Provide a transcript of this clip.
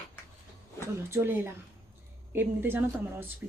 চলো চলে এলাম। এমনিতে জানো তো আমার অসুবিধা।